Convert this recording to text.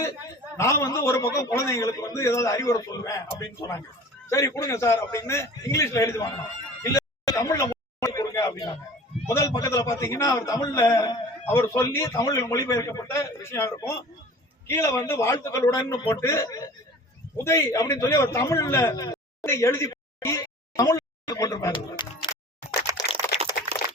நான் வந்து ஒரு பக்கம் குழந்தைங்களுக்கு வந்து ஏதாவது அறிவுரை சொல்லுவேன் அப்படின்னு சொன்னாங்க. சரி கொடுங்க சார் அப்படின்னு இங்கிலீஷ்ல எழுதி வாங்கினோம். இல்ல தமிழ்ல மொழி கொடுங்க அப்படின்னாங்க. முதல் பக்கத்துல பாத்தீங்கன்னா அவர் தமிழ்ல அவர் சொல்லி தமிழில் மொழிபெயர்க்கப்பட்ட விஷயம் இருக்கும். கீழே வந்து வாழ்த்துக்களுடன் போட்டு உதய் அப்படின்னு சொல்லி அவர் தமிழ்ல எழுதி தமிழ் போட்டிருப்பாரு.